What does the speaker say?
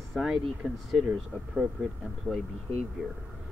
Society considers appropriate employee behavior.